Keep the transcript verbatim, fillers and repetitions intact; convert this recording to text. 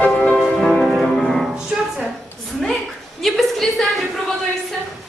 Що це? Зник? Ніби скрізь землю провалився.